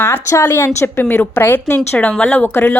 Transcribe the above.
మార్చాలి అని చెప్పి మీరు ప్రయత్నించడం వల్ల ఒకరిలో